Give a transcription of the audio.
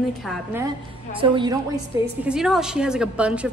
In the cabinet, so you don't waste space, because you know how she has like a bunch of